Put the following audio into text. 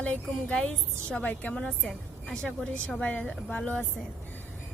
আলাইকুম গাইস, সবাই কেমন আছেন? আশা করি সবাই ভালো আছেন।